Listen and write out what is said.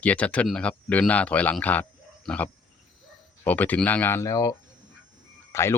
เกียร์ shuttle นะครับ เดินหน้าถอยหลังขาดนะครับ พอไปถึงหน้างานแล้ว ไถล